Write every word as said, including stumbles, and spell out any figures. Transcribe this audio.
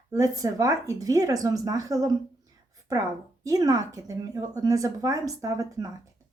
Лицева і дві разом з нахилом вправо. І накиди, не забуваємо ставити накид.